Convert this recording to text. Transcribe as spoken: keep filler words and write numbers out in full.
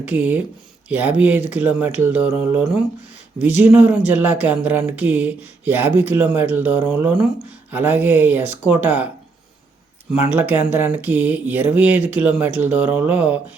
యాభై ఐదు కిలోమీటర్ల దూరంలోను, విజయనగరం జిల్లా కేంద్రానికి యాభై కిలోమీటర్ల దూరంలోను, అలాగే ఎస్కోట మండల కేంద్రానికి ఇరవై ఐదు కిలోమీటర్ల దూరంలో.